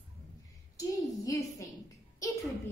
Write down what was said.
Do you think it would be